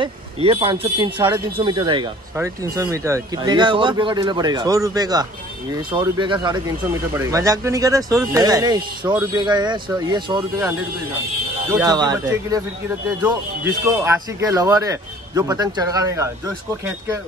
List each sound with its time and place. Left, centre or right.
0.0 s a man's voice: centre
14.0 s a man's voice: centre